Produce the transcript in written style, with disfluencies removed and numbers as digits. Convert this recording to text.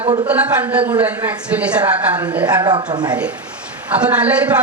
കൊടുക്കുന്ന ഫണ്ട് മുഴുവനും എക്സ്പെൻഡിച്ചർ ആക്കാറുണ്ട് ആ ഡോക്ടർമാര്. അപ്പൊ നല്ലൊരു